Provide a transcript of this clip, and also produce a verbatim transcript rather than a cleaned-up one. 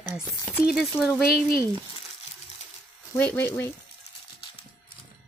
Us see this little baby. Wait, wait, wait.